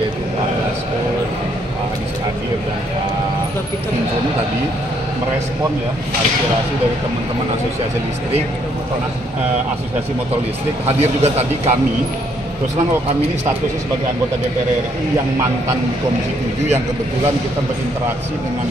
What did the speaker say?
Yaitu Pak Dasco, Pak Adies Kadir, dan Pak Kincun tadi merespon ya aspirasi dari teman-teman asosiasi listrik, asosiasi motor listrik. Hadir juga tadi kami. Terus terang kalau kami ini statusnya sebagai anggota DPR RI yang mantan di Komisi 7 yang kebetulan kita berinteraksi dengan